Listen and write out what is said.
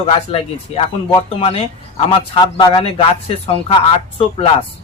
গাছ লাগিয়েছি। এখন বর্তমানে আমার ছাদ বাগানে গাছের সংখ্যা 800 প্লাস।